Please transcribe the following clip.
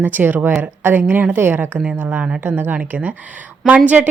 ചെറുപയർ അതെങ്ങനെയാണ് തയ്യാറാക്കുന്നത് എന്നുള്ളതാണ് കേട്ടോ ഒന്ന് കാണിക്കുന്നത്. മൺചട്ടി.